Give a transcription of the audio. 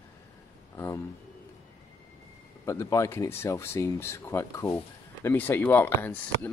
But the bike in itself seems quite cool. Let me set you up and let